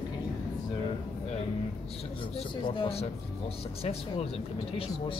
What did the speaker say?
The support was successful, the implementation was